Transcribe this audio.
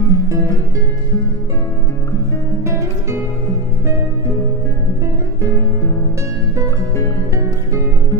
(no speech)